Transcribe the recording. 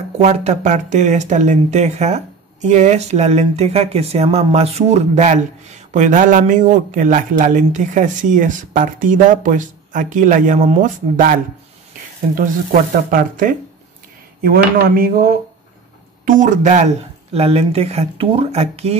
Cuarta parte de esta lenteja, y es la lenteja que se llama Masur Dal. Pues dal, amigo, que la lenteja sí es partida, pues aquí la llamamos dal. Entonces cuarta parte. Y bueno, amigo, tur dal, la lenteja tur, aquí.